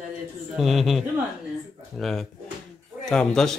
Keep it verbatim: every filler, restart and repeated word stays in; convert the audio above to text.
Yapıyorlar. Değil mi anne? Evet. Tam da.